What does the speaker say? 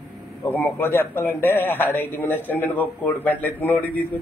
ఒక ముక్కలో చెప్పాలంటే ఆడైటింగ్ మినిస్టర్ అంటే ఒక కోడి పెంటలు ఎత్తుకుని వాడికి తీసుకొచ్చి.